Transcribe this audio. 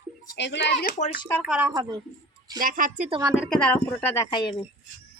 এগুলো আজকে পরিষ্কার করা হবে, দেখাচ্ছি তোমাদেরকে, দাঁড়াও পুরোটা দেখাই আমি।